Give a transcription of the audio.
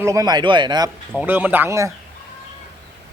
ลมใหม่ๆด้วยนะครับ ของเดิมมันดังไง